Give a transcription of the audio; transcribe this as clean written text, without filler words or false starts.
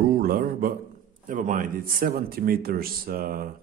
Ruler, but never mind, it's 70 meters.